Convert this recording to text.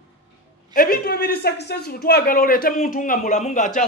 Ebintu ebiri successful twagala oleete muntu nga mulamu ng'akya.